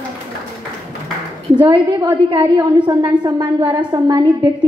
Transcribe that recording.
जयदेव अधिकारी अनुसन्धान सम्मानद्वारा सम्मानित व्यक्ति।